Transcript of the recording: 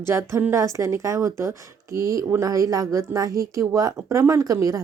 थंड असल्याने काय होतं की उन्हाळी लागत नाही किंवा प्रमाण कमी राहतं.